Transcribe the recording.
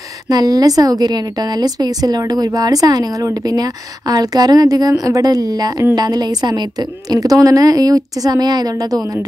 നല്ല സൗകര്യമാണ് കേട്ടോ. നല്ല സ്പേസ് ഉള്ളതുകൊണ്ട് ഒരുപാട് സാധനങ്ങളുണ്ട്. പിന്നെ ആൾക്കാരൊന്നും അധികം ഇവിടെ ഇല്ല, ഉണ്ടാകുന്നില്ല ഈ സമയത്ത്. എനിക്ക് തോന്നുന്നത് ഈ ഉച്ച സമയം ആയതുകൊണ്ടാണ് തോന്നുന്നുണ്ട്.